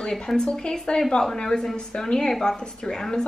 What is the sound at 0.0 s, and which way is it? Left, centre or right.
A woman's voice, centre.